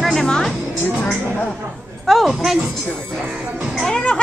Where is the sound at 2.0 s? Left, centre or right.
Centre.